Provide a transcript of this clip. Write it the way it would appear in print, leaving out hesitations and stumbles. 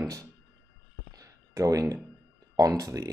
Going onto the